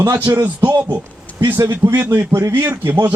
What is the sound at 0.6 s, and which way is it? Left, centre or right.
Speech, right.